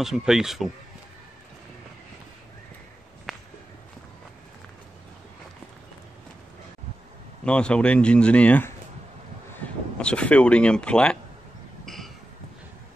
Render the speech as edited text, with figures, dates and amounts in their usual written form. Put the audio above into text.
Nice and peaceful. Nice old engines in here. That's a Fielding and Platt.